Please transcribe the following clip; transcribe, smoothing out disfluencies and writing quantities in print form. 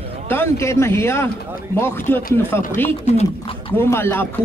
Dann geht man her, macht dort Fabriken, wo man Labor.